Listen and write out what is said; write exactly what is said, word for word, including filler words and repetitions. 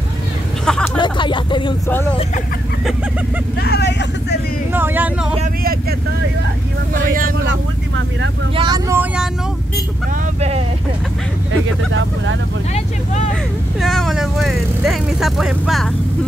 Me callaste de un solo. Nada, Jocelyn. No, ya no. Ya había que todo iba, iba no, ya no. Las últimas, mira. Pero ya no, ya no. No, hombre. Es que te estaba apurando porque... Dale, chipo. Vámonos, pues. Dejen mis sapos en paz.